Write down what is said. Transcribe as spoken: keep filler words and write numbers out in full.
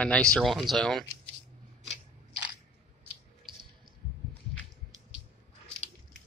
Nicer ones I own.